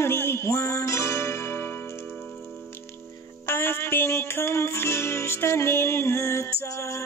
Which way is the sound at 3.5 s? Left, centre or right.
Left.